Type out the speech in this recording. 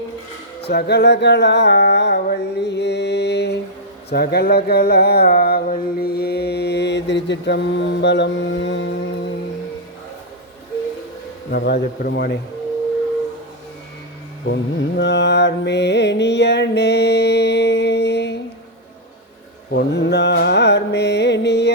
சகலகலாவல்லியே சகலகலாவல்லியே. திருச்சிற்றம்பலம். நடராஜ பெருமானே, பொன்னார் மேனியனே பொன்னார் மேனிய.